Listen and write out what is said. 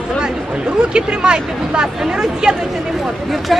Руки тримайте, будь ласка, не роз'єднуйте не можна.